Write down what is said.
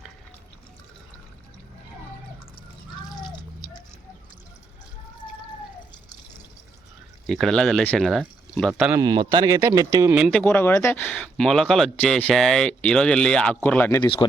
ఇక్కడ ఎలా చల్లేసాం కదా. మొత్తానికి అయితే మెంతి కూర కూడా అయితే మొలకలు వచ్చేసాయి. ఈరోజు వెళ్ళి ఆకుకూరలు అన్నీ తీసుకొని.